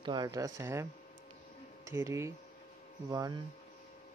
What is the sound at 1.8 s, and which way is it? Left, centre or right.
Speech, centre.